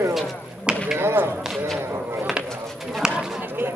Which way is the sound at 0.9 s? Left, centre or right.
Right.